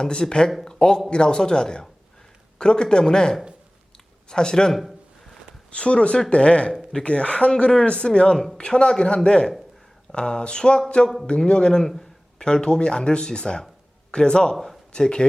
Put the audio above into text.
반드시 100억이라고 써줘야 돼요. 그렇기 때문에 사실은 수를 쓸 때 이렇게 한글을 쓰면 편하긴 한데 수학적 능력에는 별 도움이 안 될 수 있어요. 그래서 제